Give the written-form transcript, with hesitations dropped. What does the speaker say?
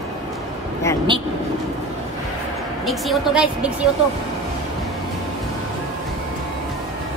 Yan, MIG. Big CO2 guys, big CO2.